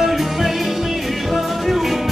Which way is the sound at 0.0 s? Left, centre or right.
Centre.